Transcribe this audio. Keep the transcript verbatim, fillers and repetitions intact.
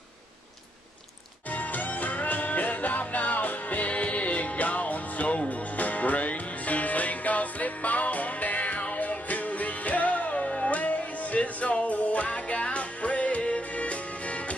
'Cause I'm not big on social graces. Think I'll slip on down to the oasis. Oh, I got friends.